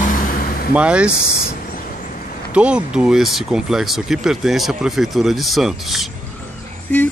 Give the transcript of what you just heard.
Mas todo esse complexo aqui pertence à Prefeitura de Santos. E